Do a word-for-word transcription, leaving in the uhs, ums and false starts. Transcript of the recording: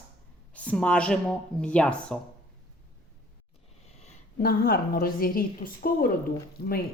Смажимо м'ясо. На гарно розігріту сковороду ми